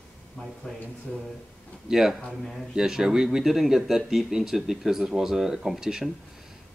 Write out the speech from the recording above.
Might play into how to manage. Yeah, sure. We didn't get that deep into it because it was a competition.